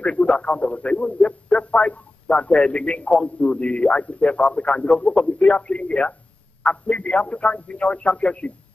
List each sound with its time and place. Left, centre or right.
0.0 s a man's voice: left